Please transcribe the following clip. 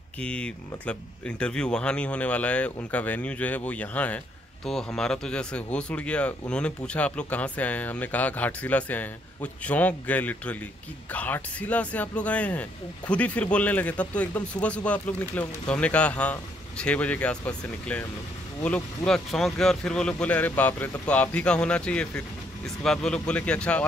कि मतलब इंटरव्यू वहाँ नहीं होने वाला है, उनका वेन्यू जो है वो यहाँ है। तो हमारा तो जैसे होश उड़ गया। उन्होंने पूछा आप लोग कहाँ से आए हैं, हमने कहा घाटशिला से आए हैं। वो चौंक गए लिटरली कि घाटशिला से आप लोग आए हैं। वो खुद ही फिर बोलने लगे तब तो एकदम सुबह सुबह आप लोग निकले होंगे। तो हमने कहा हाँ, 6 बजे के आसपास से निकले हैं हम लोग। वो लोग पूरा चौंक गए और फिर वो लोग बोले अरे बाप रे, तब तो आप ही का होना चाहिए। फिर इसके बाद वो लोग बोले कि अच्छा।